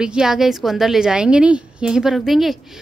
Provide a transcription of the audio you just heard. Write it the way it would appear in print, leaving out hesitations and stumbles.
की आ गए, इसको अंदर ले जाएंगे नहीं, यहीं पर रख देंगे।